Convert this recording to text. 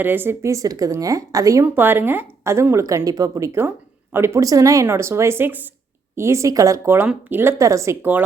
Recipes இருக்குதுங்க, அதையும் பாருங்கள். அதுவும் உங்களுக்கு கண்டிப்பாக பிடிக்கும். அப்படி பிடிச்சதுன்னா என்னோடய சுவை 6 ஈஸி கலர் கோலம், இல்லத்தரசி கோலம்.